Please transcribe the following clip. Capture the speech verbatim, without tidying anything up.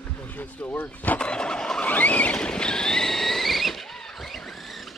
Make sure it still works.